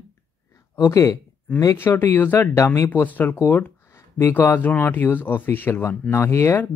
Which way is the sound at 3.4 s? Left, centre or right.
Left.